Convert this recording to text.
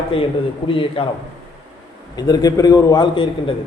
வாழ்க்கை என்றது குறுகிய காலம். இதற்கு பிறகு ஒரு வாழ்க்கை இருக்கின்றது.